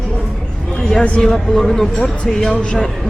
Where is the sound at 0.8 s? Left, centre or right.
Centre.